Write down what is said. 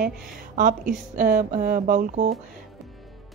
आप इस बाउल को।